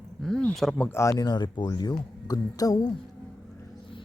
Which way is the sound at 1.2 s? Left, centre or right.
Left.